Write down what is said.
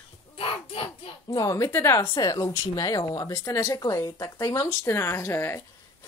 No, my teda se loučíme, jo, abyste neřekli, tak tady mám čtenáře.